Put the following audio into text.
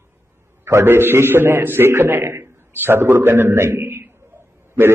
تہاڈے شش نیں، سکھ نیں۔ ستگر کہندے، نہیں۔